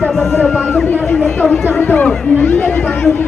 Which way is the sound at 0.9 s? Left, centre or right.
Left.